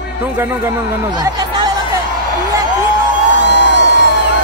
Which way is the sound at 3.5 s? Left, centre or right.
Right.